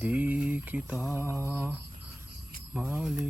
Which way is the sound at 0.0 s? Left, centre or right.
Centre.